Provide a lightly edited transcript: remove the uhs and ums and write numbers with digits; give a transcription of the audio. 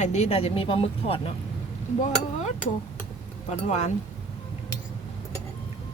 ดีน่าจะมีปลาหมึกทอดเนาะ บ่โถ หวานหวาน